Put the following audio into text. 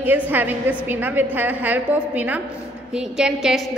Is having this pinna. With help of pinna, he can catch.